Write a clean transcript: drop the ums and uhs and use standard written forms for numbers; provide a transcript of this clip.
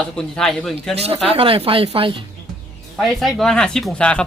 สกุลที่ไทยให้เบิ่งอีกเทื่อนึงนะครับ อะไรไฟ ไฟใช้ประมาณ50องศาครับ